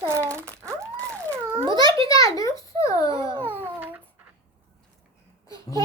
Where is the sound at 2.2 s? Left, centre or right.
Left.